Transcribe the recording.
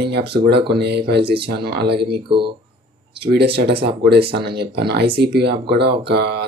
Apps కూడా కొన్ని files ఇచ్చాను. అలాగే మీకు video status app కూడా ఇస్తానని చెప్పాను. ఐసీపీ యాప్ కూడా ఒక